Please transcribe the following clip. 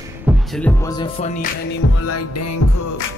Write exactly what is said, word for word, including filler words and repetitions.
Till it wasn't funny anymore like Dane Cook.